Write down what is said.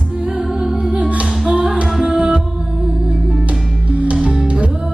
Still, oh, I'm alone.